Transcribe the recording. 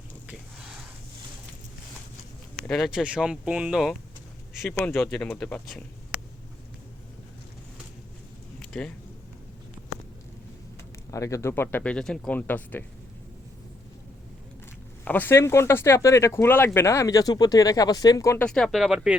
ওকে, এটা হচ্ছে সম্পূর্ণ শিপন জর্জেটের মধ্যে পাচ্ছেন। ওকে, আরেকটা দোপাট্টা পেয়ে যাচ্ছেন কন্ট্রাস্টে। আবার সেম কন্ট্রাস্টে আপনার এটা খোলা লাগবে না, আমি জাস্ট উপর থেকে দেখে আবার সেম কন্ট্রাস্টে আপনারা আবার পেয়ে।